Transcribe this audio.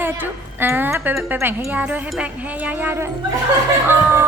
จุ๊บไปแบ่งให้ย่าด้วยให้แบ่งให้ย่าย่าด้วย อ๋อ